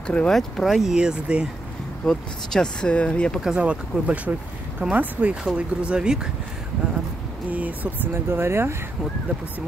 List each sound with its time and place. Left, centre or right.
0.0 s speech: centre
0.4 s speech: centre
2.0 s speech: centre
3.3 s speech: centre
6.8 s a sound: centre
7.5 s speech: centre
8.1 s speech: right